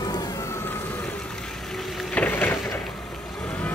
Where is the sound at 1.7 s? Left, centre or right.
Centre.